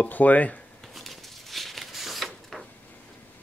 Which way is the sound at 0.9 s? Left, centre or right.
Centre.